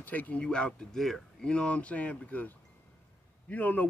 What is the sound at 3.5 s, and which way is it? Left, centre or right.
Speech, left.